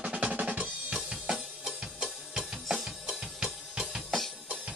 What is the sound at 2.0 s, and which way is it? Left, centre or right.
Music, centre.